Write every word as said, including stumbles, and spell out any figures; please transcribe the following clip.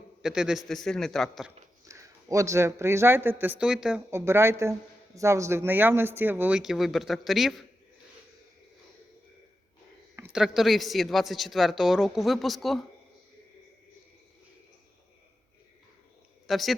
п'ятдесятисильний трактор. Отже, приїжджайте, тестуйте, обирайте. Завжди в наявності великий вибір тракторів. Трактори всі двадцять четвертого року випуску. Та всі